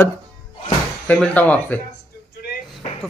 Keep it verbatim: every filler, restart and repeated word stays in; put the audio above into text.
फिर मिलता हूँ आपसे। तो।